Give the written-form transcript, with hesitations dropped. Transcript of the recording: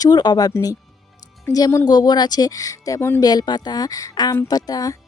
অভাব নেই। যেমন গোবর আছে তেমন বেলপাতা, আম পাতা।